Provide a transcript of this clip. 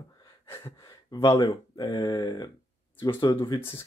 Valeu. Se gostou do vídeo, se inscreve.